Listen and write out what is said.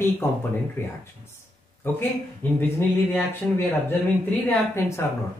Component reactions. Okay, in Biginelli reaction we are observing three reactants or not?